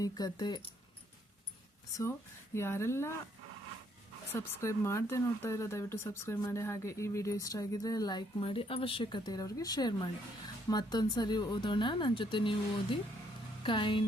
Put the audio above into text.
ಕತೆ. ಸೊ ಯಾರೆಲ್ಲ ಸಬ್ಸ್ಕ್ರೈಬ್ ಮಾಡದೆ ನೋಡ್ತಾ ಇರೋ, ದಯವಿಟ್ಟು ಸಬ್ಸ್ಕ್ರೈಬ್ ಮಾಡಿ. ಹಾಗೆ ಈ ವಿಡಿಯೋ ಇಷ್ಟ ಆಗಿದ್ರೆ ಲೈಕ್ ಮಾಡಿ, ಅವಶ್ಯಕತೆ ಇರೋರಿಗೆ ಶೇರ್ ಮಾಡಿ. ಮತ್ತೊಂದು ಸರಿ ಓದೋಣ, ನನ್ನ ಜೊತೆ ನೀವು ಓದಿ. ಕೈಂಡ್.